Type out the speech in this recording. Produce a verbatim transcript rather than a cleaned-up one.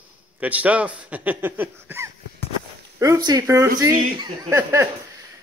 Good stuff. Oopsie poopsie. Oopsie.